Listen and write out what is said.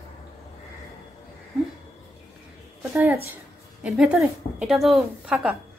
কোথায় আছে? এর ভেতরে? এটা তো ফাঁকা।